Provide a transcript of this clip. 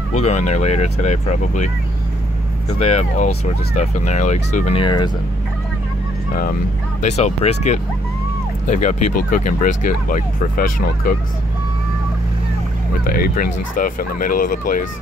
We'll go in there later today probably, because they have all sorts of stuff in there, like souvenirs, and they sell brisket. They've got people cooking brisket, like professional cooks, with the aprons and stuff in the middle of the place.